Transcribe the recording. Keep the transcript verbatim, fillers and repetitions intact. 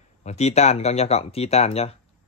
Bằng titan các nhá, cọng titan nhá.